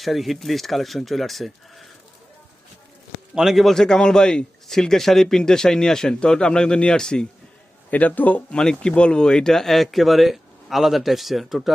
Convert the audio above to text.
Sari hit list collection চলে আসছে। অনেকে বলছে কামাল ভাই সিল্কের শাড়ি প্রিন্টের শাড়ি নিয়ে আসেন, তো আমরা কিন্তু নিয়ে আসছি। এটা তো মানে কি বলবো, এটা একেবারে আলাদা টাইপসের টোটাল।